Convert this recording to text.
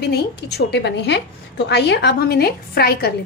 भी नहीं कि छोटे बने हैं। तो आइए अब हम इन्हें फ्राई कर लेते हैं।